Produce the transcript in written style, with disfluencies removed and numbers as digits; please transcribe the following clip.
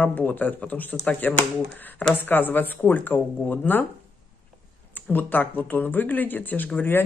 Работает, потому что так я могу рассказывать сколько угодно. Вот так вот он выглядит. Я же говорю, я